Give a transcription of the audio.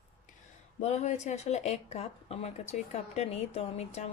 বলা হয়েছে আসলে 1 কাপ, আমার কাছে ওই কাপটা নেই, তো আমি চামচ।